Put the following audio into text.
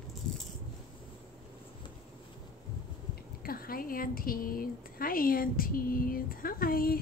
Hi, Aunties. Hi, Aunties. Hi.